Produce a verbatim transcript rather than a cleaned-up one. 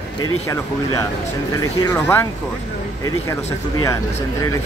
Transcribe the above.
elige a los jubilados. Entre elegir los bancos, elige a los estudiantes. Entre elegir